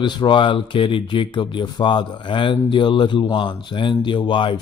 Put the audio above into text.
Israel carried Jacob their father, and their little ones, and their wives.